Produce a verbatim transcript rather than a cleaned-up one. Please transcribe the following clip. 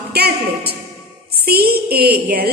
Calculate. C A L.